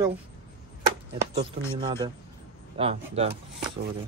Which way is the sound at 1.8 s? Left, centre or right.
Centre.